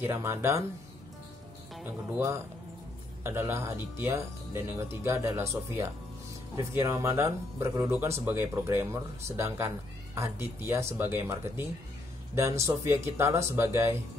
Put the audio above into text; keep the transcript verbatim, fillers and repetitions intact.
Ramadan, yang kedua adalah Aditya, dan yang ketiga adalah Sofia. Rifki Ramadan berkedudukan sebagai programmer, sedangkan Aditya sebagai marketing, dan Sofia Kitala sebagai